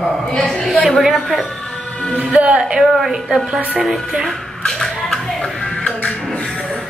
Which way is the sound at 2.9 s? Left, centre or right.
Centre.